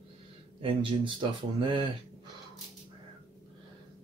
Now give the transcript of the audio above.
Engine stuff on there.